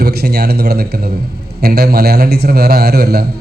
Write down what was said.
പക്ഷേ ഞാനിന്നിവിടെ നിൽക്കുന്നത്. എന്റെ മലയാളം ടീച്ചർ വേറെ ആരുമല്ല,